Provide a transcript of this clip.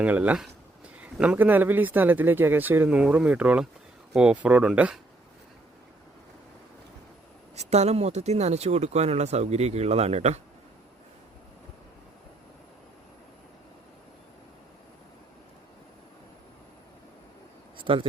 സ്ഥലങ്ങളെല്ലാം നമുക്ക് നിലവിൽ ഈ സ്ഥലത്തിലേക്ക് ഏകദേശം ഒരു 100 മീറ്ററോളം ഓഫ് റോഡുണ്ട്. സ്ഥലം മൊത്തത്തിൽ നനച്ചു കൊടുക്കുവാനുള്ള സൗകര്യമൊക്കെ ഉള്ളതാണ് കേട്ടോ. സ്ഥലത്ത്.